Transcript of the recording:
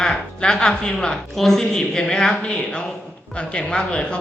าก แล้ว a few ล่ะ positive เห็นไหมครับ นี่น้องเก่งมากเลยเข้า